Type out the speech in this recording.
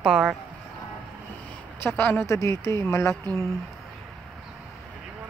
Park. Tsaka ano to dito eh, malaking.